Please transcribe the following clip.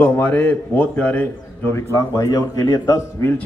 तो हमारे बहुत प्यारे जो विकलांग भाई है उनके लिए 10 व्हील।